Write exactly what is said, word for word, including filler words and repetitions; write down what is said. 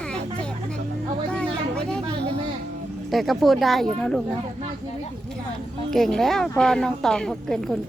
หายเจ็บมันก็ยังไม่ได้ดี แต่ก็พูดได้อยู่นะลูกเนาะ เก่งแล้วพอน้องตองเขาเป็นคน